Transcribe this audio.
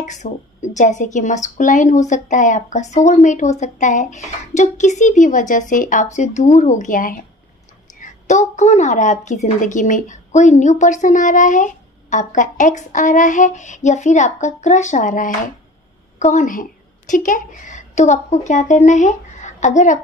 X हो, जैसे कि मस्कुलाइन हो सकता है, आपका सोलमेट हो सकता है, जो किसी भी वजह से आपसे दूर हो गया है। तो कौन आ रहा है आपकी ज़िंदगी में? कोई न्यू पर्सन आ रहा है, आपका एक्स आ रहा है, या फिर आपका क्रश आ रहा है, कौन है? ठीक है, तो आपको क्या करना है, अगर आप